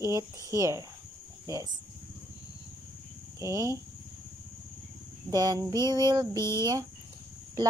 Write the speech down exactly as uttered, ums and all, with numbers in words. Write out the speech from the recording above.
It here. This. Okay. Then we will be